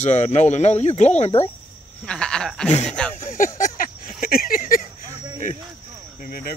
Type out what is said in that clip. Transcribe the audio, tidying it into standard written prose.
Nolan, you glowing, bro. And then there